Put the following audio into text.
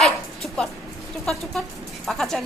চুপ কর, চুপ কর, চুপ কর, পাখা চালিয়ে।